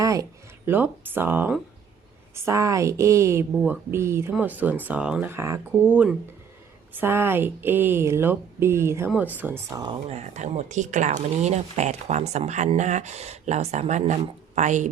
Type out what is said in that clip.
ลบ2 sin a บวก b ทั้งหมดส่วน 2 นะคะ คูณ sin a ลบ b ทั้งหมดส่วน2ทั้งหมดที่กล่าวมานี้นะ8ความสัมพันธ์นะคะ เราสามารถนำไป